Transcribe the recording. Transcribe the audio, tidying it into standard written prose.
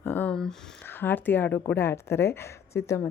ಆರತಿ ಹಾಡು ಕೂಡ ಆಡ್ತಾರೆ. ಸೀತಾ.